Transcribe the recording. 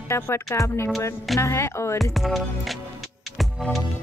फटाफट काम निपटना है। और।